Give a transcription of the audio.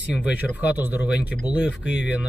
Всім вечір в хату, здоровенькі були в Києві.